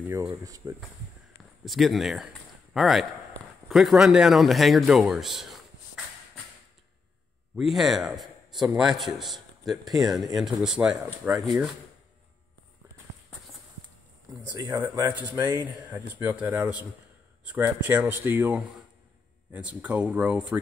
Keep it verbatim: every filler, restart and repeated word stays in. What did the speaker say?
Yours, but it's getting there. All right, quick rundown on the hangar doors. We have some latches that pin into the slab right here. See how that latch is made? I just built that out of some scrap channel steel and some cold roll three.